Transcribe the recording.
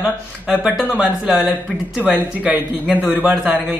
കാരണം പെട്ടെന്ന് മനസ്സിലാവില്ല, പിടിച്ച് വലിച്ച് കഴിക്കും. ഇങ്ങനത്തെ ഒരുപാട് സാധനങ്ങൾ.